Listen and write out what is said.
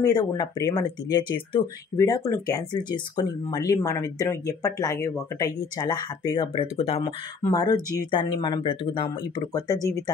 మీద ఉన్న ప్రేమను తెలియచేస్తూ విడాకులను క్యాన్సిల్ చేసుకుని మళ్ళీ మనం ఇద్దరం ఎప్పట్లాగే ఒకటయ్యి చాలా హ్యాపీగా బ్రతుకుదాము, మరో జీవితాన్ని మనం బ్రతుకుదాము, ఇప్పుడు కొత్త జీవితాన్ని.